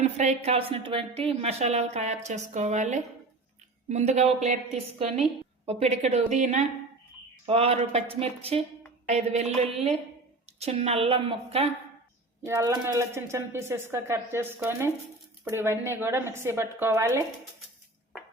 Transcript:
ఫ్రైకి కావాల్సినటువంటి మసాలాలు తయారు చేసుకోవాలి. ముందుగా ఒక ప్లేట్ తీసుకొని ఒక పిడికెడు పుదీనా, 6 పచ్చిమిర్చి, 5 వెల్లుల్లి, చిన్న అల్లం ముక్క. ఈ అల్లం ఇలా చిన్న చిన్న పీసెస్గా కట్ చేసుకొని ఇప్పుడు ఇవన్నీ కూడా మిక్సీ పట్టుకోవాలి.